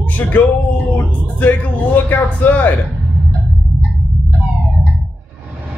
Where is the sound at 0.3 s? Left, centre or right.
Left.